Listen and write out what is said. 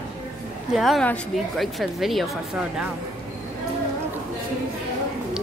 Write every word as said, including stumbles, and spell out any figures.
Yeah, that would actually be great for the video if I fell down.